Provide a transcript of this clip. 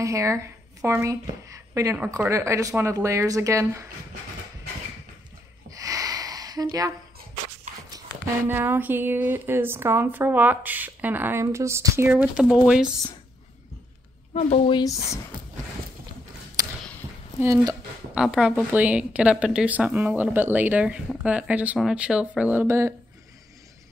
Hair for me. We didn't record it. I just wanted layers again. And yeah. And now he is gone for watch, and I'm just here with the boys. My boys. And I'll probably get up and do something a little bit later, but I just want to chill for a little bit.